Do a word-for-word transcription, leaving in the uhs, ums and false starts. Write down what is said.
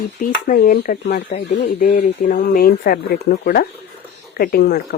ಈ ಪೀಸ್ನ ಏನು ಕಟ್ ಮಾಡ್ತಾ ಇದ್ದೀನಿ, ಇದೇ ರೀತಿ ನಾವು ಮೇನ್ ಫ್ಯಾಬ್ರಿಕ್ನು ಕೂಡ ಕಟ್ಟಿಂಗ್ ಮಾಡ್ಕೋಬೇಕು.